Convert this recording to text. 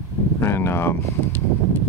We're in